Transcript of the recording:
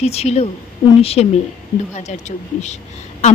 ছিল 19শে মে 2024।